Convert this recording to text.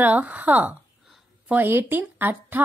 For 18, 18.